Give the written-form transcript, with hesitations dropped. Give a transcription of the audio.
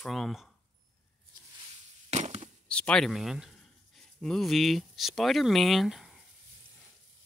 From Spider-Man movie Spider-Man.